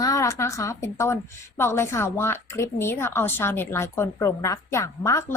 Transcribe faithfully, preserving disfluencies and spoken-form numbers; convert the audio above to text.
น่ารักนะคะ เป็นต้น บอกเลยค่ะว่าคลิปนี้ทำเอาชาวเน็ตหลายคนหลงรักอย่างมากเลย